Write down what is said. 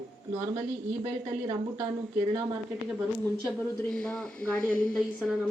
Normally ಈ ಬೆಲ್ಟಲ್ಲಿ ರಂಬುಟಾನು ಕೇರಳ ಮಾರ್ಕೆಟಿಗೆ ಬರೋ ಮುಂಚೆ ಬರೋದ್ರಿಂದ ಗಾಡಿ ಅಲ್ಲಿಂದ ಈ ಸಲ.